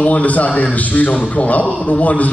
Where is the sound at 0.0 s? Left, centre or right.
Left.